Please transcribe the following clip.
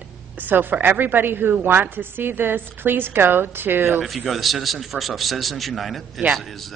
So for everybody who want to see this, please go to... Yeah, if you go to Citizens, first off, Citizens United is